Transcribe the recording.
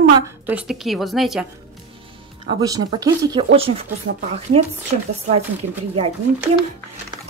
То есть такие вот, знаете, обычные пакетики. Очень вкусно пахнет, с чем-то сладеньким, приятненьким.